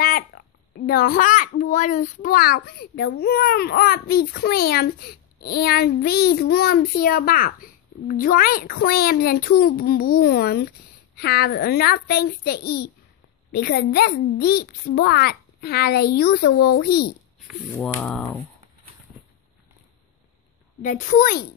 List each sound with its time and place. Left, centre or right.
0.0 s a child's voice: left
17.7 s a sound: centre
20.8 s a child's voice: left